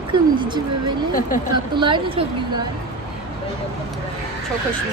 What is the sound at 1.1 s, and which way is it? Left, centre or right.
Speech, left.